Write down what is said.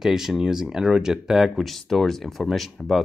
Using Android Jetpack, which stores information about